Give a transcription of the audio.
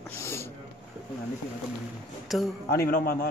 Two. I don't even know my.